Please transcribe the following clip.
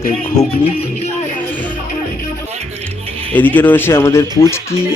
ঘুগনি। এদিকে রয়েছে আমাদের পুচকি।